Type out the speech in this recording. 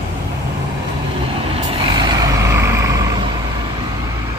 (no speech)